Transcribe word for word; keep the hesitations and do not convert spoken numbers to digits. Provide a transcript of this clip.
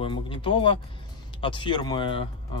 Магнитола от фирмы.